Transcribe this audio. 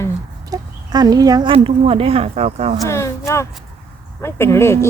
อันนี้ยังอันทุกงวดได้5995 เนาะมันเป็นเลข